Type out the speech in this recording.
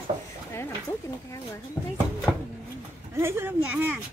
Nó nằm tuốt trên cao rồi không thấy xuống. Mình thấy xuống nóc nhà ha.